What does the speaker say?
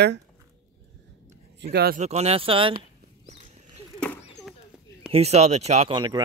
You guys look on that side? He saw the chalk on the ground.